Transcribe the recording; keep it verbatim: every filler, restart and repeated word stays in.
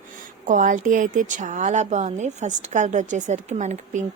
Quality అయితే చాలా బాగుంది. ఫస్ట్ కలర్ వచ్చేసరికి మనకి పింక్.